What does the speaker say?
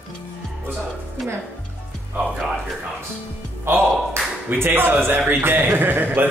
What's up? Come here. Oh God, here it comes. Oh, we take those every day.